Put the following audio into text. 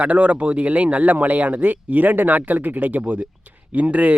கடலோர பகுதிகளில் நல்ல மழையானது 2 நாட்களுக்கு கிடைக்க போகுது. இன்று